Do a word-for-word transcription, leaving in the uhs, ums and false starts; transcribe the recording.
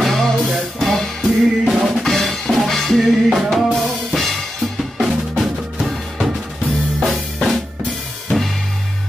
Yo, S R T O S R T O.